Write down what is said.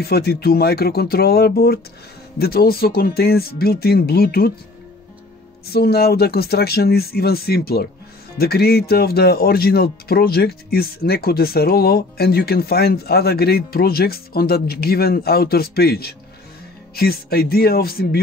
32 microcontroller board that also contains built-in Bluetooth. So now the construction is even simpler. The creator of the original project is Neko Tessarolo, and you can find other great projects on the given author's page. His idea of